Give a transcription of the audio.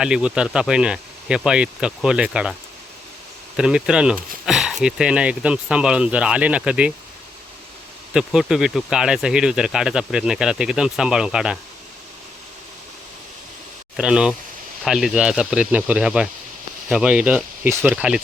खाली उतरता पण नाही. हे पाय, इतका खोल आहे कडा. तर मित्रांनो, इथे ना एकदम सांभाळून जर आले ना कधी तर फोटो बिटू काढायचा, व्हिडिओ जर काढायचा प्रयत्न केला तर एकदम सांभाळून काढा. मित्रांनो, खाली जायचा प्रयत्न करू. ह्या पाय, इथं ईश्वर खाली.